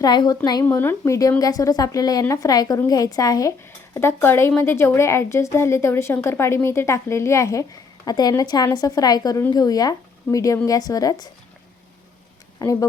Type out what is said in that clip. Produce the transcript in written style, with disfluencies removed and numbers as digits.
Fry होत नाही, म्हणून मीडियम गॅसवरच आपल्याला यांना फ्राय करून घ्यायचं आहे. आता कढईमध्ये जेवढे ॲडजस्ट झाले तेवढे शंकरपाळी मी इथे टाकलेली आहे. आता यांना छान असं फ्राय करून घेऊया मीडियम गॅसवरच. आणि बघू.